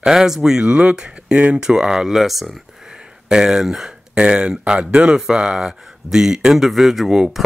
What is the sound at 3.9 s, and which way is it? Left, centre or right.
Speech, centre.